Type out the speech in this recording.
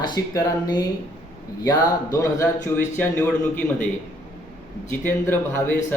नाशिककरांनी या 2024च्या निवडणुकीमध्ये जितेंद्र भावे.